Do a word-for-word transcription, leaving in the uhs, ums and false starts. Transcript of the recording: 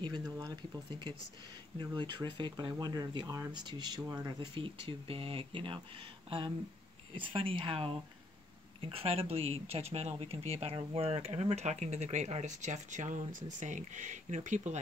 Even though a lot of people think it's, you know, really terrific, but I wonder if the arm's too short or the feet too big, you know. Um, it's funny how incredibly judgmental we can be about our work. I remember talking to the great artist Jeff Jones and saying, you know, people like